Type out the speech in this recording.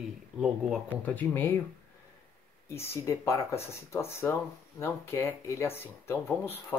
Logou a conta de e-mail e se depara com essa situação, não quer ele assim. Então vamos